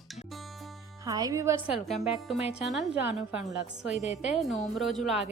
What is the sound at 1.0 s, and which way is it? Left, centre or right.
A woman's voice, centre.